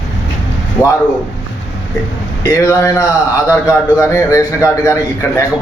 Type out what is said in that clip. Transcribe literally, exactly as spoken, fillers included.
వారు ఏ విధమైన ఆధార్ కార్డు కానీ రేషన్ కార్డు కానీ ఇక్కడ లేకపో.